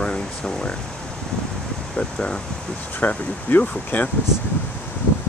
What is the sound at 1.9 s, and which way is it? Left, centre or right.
Speech, centre.